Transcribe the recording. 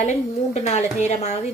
3-4 நேரமாவது.